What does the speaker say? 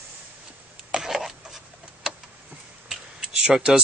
This truck does